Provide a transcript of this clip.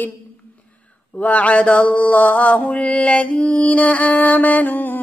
وعد الله الذين آمنوا.